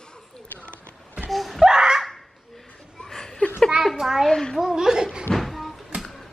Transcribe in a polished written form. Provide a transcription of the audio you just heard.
Bye bye, boom.